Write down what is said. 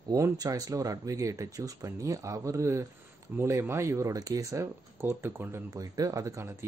own சாய்ஸில் ஒரு அட்வொகேட்டை choose பண்ணி அவர் மூலயமா இவரோட கேஸை கோர்ட்டுக்கு கொண்டுன்னு போயிட்டு அதுக்கான